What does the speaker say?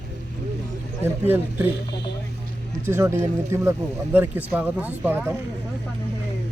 MPL 3 ఇచ్చేసినటువంటి 8 టీంలకు అందరికీ స్వాగతం, సుస్వాగతం.